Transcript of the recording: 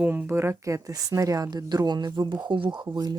Бомби, ракети, снаряди, дрони, вибухову хвилю.